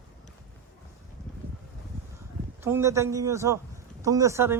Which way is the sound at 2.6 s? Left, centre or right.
Centre.